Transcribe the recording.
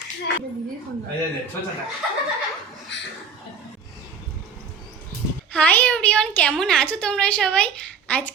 Hi everyone, কেমন আছো তোমরা সবাই? আজকে।